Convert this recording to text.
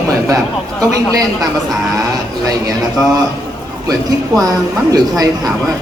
เหมือนแบบก็วิ่งเล่นตามภาษาอะไรอย่างเงี้ยแล้วก็เหมือนพี่กวางมั้งหรือใครถามว่า